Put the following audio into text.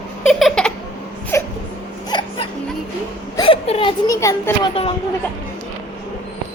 রজনীকান্তের মতো মাংস দেখা।